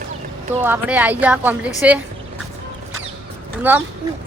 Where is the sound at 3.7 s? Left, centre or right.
Centre.